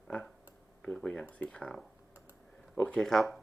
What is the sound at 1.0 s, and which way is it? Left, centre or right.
Speech, centre.